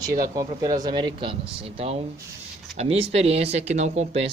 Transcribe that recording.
A compra pelas Americanas. Então, a minha experiência é que não compensa.